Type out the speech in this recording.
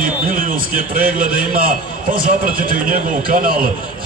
Milijunske preglede ima, pa zapratite i njegov kanal.